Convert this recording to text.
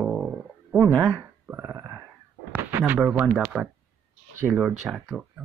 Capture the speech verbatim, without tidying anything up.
Una, uh, number one dapat si Lord sa ato. No?